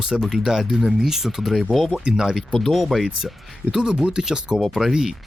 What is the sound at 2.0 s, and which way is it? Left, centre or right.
Speech, right.